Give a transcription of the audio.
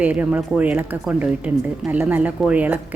പേര് നമ്മൾ കോഴികളൊക്കെ കൊണ്ടുപോയിട്ടുണ്ട്. നല്ല നല്ല കോഴികളൊക്കെ.